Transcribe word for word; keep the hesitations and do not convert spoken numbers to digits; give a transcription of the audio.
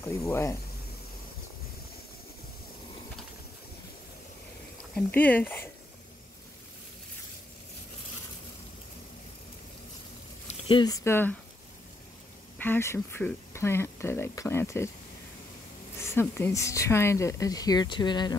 What? And this is the passion fruit plant that I planted. Something's trying to adhere to it. I don't.